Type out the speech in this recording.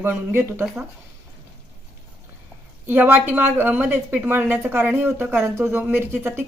बनवून घेतो तसा. या वाटी मध्येच पीठ मळण्याचं कारण हे होतं, कारण तो जो मिरचीचा.